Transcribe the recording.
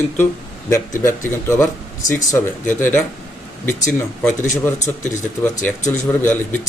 কিন্তু ব্যাপ্তি কিন্তু আবার 6 হবে, যেহেতু এটা বিচ্ছিন্ন। 35-এর পরে 36 দেখতে পাচ্ছি, 41-এর পরে 42।